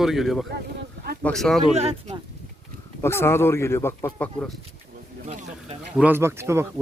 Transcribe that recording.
Doğru geliyor bak. Bak sana doğru geliyor. Atma. Bak sana doğru geliyor. Bak bak bak Uraz. Uraz bak tipe bak.